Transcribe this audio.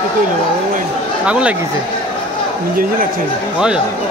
আগুন লাগিছে। নিজে নিজে লাগছে। হয়।